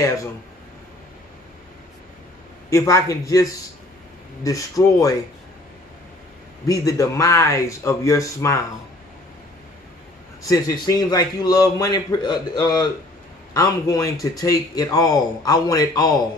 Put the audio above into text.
If I can just destroy, be the demise of your smile. Since it seems like you love money, I'm going to take it all. I want it all.